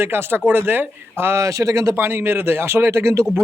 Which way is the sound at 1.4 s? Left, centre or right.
Right.